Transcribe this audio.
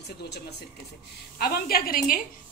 से 2 चम्मच सिरके से। अब हम क्या करेंगे,